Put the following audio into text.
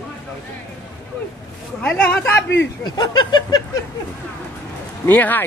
Vai levantar, bicho. Minha raiz.